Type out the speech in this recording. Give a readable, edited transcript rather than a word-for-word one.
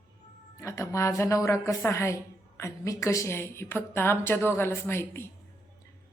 आता माझा नवरा कसा आहे आणि मी कशी आहे हे फक्त आमच्या दोघालाच माहिती.